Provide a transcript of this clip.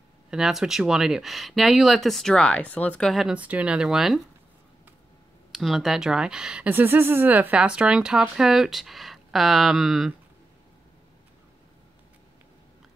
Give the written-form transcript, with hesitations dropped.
And that's what you want to do. Now you let this dry. So let's go ahead and let's do another one and let that dry. And since this is a fast drying top coat,